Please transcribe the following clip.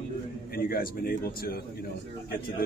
And you guys have been able to, get to